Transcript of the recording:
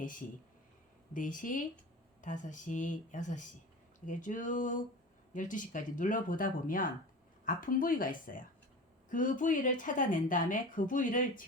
4시, 4시, 5시, 6시 이렇게 쭉 12시까지 눌러보다 보면 아픈 부위가 있어요. 그 부위를 찾아낸 다음에 그 부위를